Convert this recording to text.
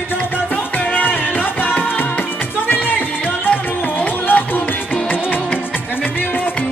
Ìjọba tó fẹ́ra ẹ̀ lọ́ba, tó ní lẹ́yìn Ọlọ́run òun ló kù mí kú. Ẹ̀mí mi wọ́n.